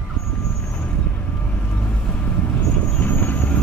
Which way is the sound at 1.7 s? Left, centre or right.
Left.